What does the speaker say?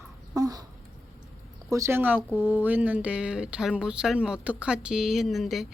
고생하고 했는데 잘 못 살면 어떡하지 했는데.